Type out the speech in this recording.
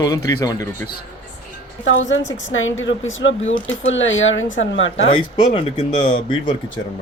1370 rupees. 1690 రూపీస్లో beautiful ear rings అనమాట. Rice pearl and కింద బీడ్ వర్క్ ఇచ్చారనమాట.